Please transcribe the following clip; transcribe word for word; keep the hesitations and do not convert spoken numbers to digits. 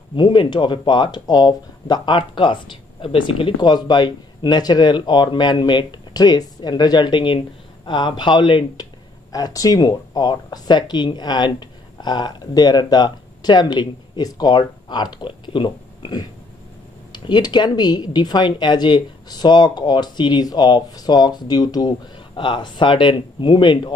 Movement of a part of the earth crust, basically caused by natural or man-made stress and resulting in uh, violent uh, tremor or shaking, and uh, there are the trembling is called earthquake, you know. It can be defined as a shock or series of shocks due to uh, sudden movement.